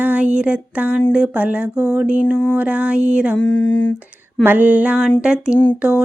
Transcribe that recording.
ஆயிரத்தாண்டு பல கோடி நூறாயிரம் மல்லாண்ட தின்தோள்.